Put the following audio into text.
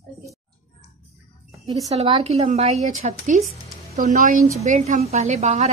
मेरी सलवार की लंबाई है 36, तो 9 इंच बेल्ट हम पहले बाहर।